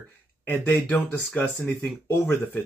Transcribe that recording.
and they don't discuss anything over the